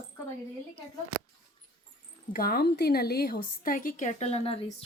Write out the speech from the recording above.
ಸಕ್ಕತ್ತಾಗಿದೆ. ಎಲ್ಲಿ ಕ್ಯಾಟ್ಲಾಗ್? ಗಾಮ್ತಿನಲ್ಲಿ ಹೊಸದಾಗಿ ಕ್ಯಾಟಲನ್ನು.